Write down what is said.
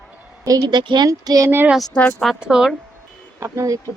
এই দেখেন ট্রেনের রাস্তার পাথর, আপনারা একটু।